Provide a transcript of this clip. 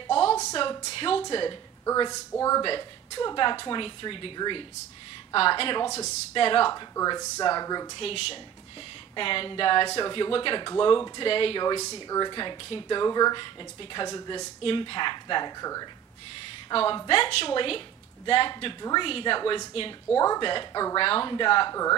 Also tilted Earth's orbit to about 23 degrees. And it also sped up Earth's rotation. And so if you look at a globe today, you always see Earth kind of kinked over. It's because of this impact that occurred. Now, eventually, that debris that was in orbit around Earth